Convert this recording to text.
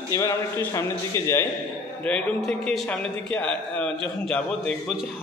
এবার আমরা একটু সামনের দিকে যাই। ড্রয়িং রুম থেকে সামনের দিকে যখন যাব দেখব যে।